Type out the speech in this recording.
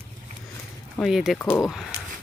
और ये देखो।